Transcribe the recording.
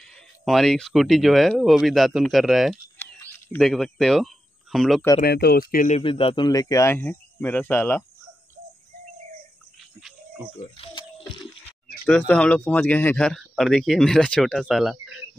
हमारी स्कूटी जो है वो भी दातुन कर रहा है, देख सकते हो। हम लोग कर रहे हैं तो उसके लिए भी दातुन लेके आए हैं मेरा साला। तो दोस्तों हम लोग पहुंच गए हैं घर और देखिए मेरा छोटा साला।